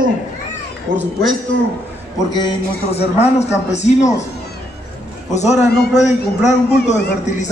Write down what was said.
Por supuesto, porque nuestros hermanos campesinos pues ahora no pueden comprar un bulto de fertilizante.